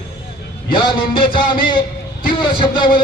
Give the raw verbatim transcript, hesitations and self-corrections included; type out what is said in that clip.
या निंदेचा आम्ही तीव्र शब्दामध्ये.